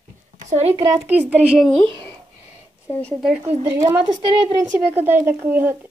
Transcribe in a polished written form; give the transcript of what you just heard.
Sorry, krátký zdržení. Jsem se trošku zdržel. Má to stejný princip jako tady takovýhle.